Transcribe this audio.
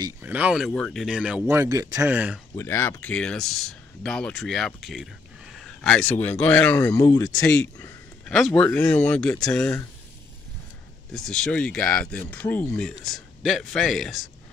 And I only worked it in there one good time with the applicator. And that's a Dollar Tree applicator. All right, so we're gonna go ahead and remove the tape. I just worked it in one good time just to show you guys the improvements that fast.